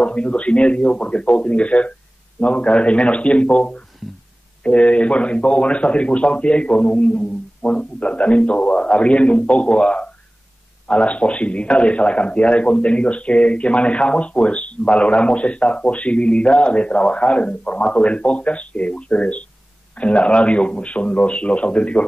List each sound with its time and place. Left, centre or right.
0.0 s a man's voice: centre